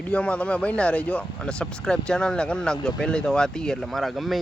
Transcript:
વિડીયોમાં તમે બન્યા રહેજો અને સબસ્ક્રાઈબ ચેનલને કરી નાખજો. પહેલી તો વાત એ, એટલે મારા ગમે.